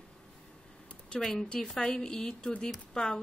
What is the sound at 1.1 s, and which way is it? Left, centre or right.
A woman's voice, centre.